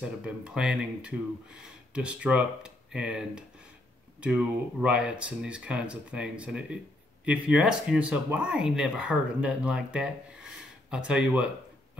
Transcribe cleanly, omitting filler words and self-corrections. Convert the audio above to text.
That have been planning to disrupt and do riots and these kinds of things. And if you're asking yourself, why I ain't never heard of nothing like that, I'll tell you what,